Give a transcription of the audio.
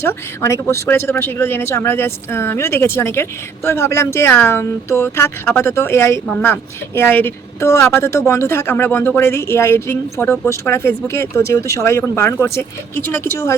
অনেকে পোস্ট করেছে, তোমরা সেগুলো জেনেছো, আমরা জাস্ট আমিও দেখেছি অনেকের। তো ভাবলাম যে তো থাক আপাতত এআই মাম্মা এআই এডিট তো আপাতত বন্ধ থাক, আমরা বন্ধ করে দিই AI editing photo post করা ফেসবুকে। তো যেহেতু সবাই যখন বারণ করছে, কিছু না কিছু।